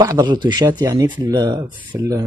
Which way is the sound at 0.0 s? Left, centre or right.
Centre.